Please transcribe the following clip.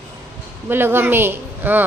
બોલો ગમે. હા.